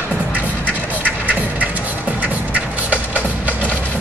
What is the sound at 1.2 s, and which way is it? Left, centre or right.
Music, right.